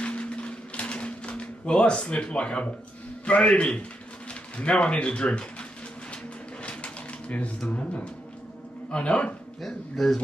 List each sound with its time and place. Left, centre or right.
0.0 s a sound: left
3.3 s a man's voice: left
6.6 s pigeon: left
8.9 s a man's voice: left
9.6 s speech: centre